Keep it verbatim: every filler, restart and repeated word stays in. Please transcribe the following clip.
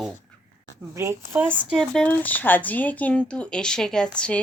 Breakfast table সাজিয়ে কিন্তু এসে গেছে।